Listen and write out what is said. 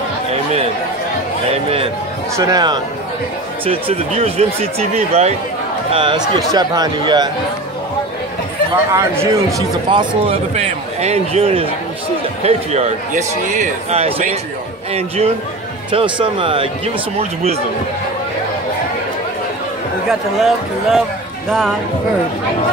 Amen. Amen. So now, to the viewers of MCTV, right? Let's get a shout behind you guys. My Aunt June, she's the apostle of the family. Aunt June she's a patriarch. Yes, she is. All right, so matriarch. Aunt June, tell us some, give us some words of wisdom. We got to love God first.